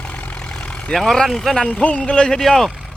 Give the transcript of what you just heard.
เสียงรั่นสนั่นทุ่งกันเลยทีเดียว